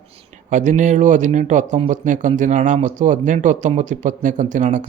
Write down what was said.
17, 18, 19ನೇ ಕಂತಿನ ಹಣ ಮತ್ತು 18, 19, 20ನೇ ಕಂತಿನ ಹಣ.